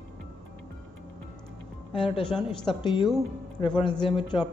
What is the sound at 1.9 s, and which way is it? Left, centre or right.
A man's voice, left.